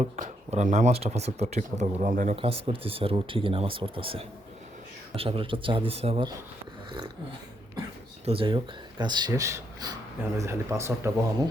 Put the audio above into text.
ওরা নামাজটা পাঁচ ওয়াক্ত ঠিক মতো করবো। আমরা এনে কাজ করতেছি আর ও ঠিকই নামাজ পড়তেছে। আসার পর একটা চা দিচ্ছে আবার। তো যাই হোক, কাজ শেষ। এখন ওই যে খালি পাসওয়ার্ডটা বহামো।